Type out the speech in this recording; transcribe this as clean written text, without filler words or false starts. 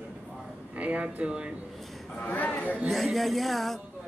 How y'all doing? Yeah.